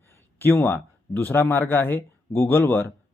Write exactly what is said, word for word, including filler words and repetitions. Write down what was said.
किंवा दुसरा मार्ग आहे गुगलवर.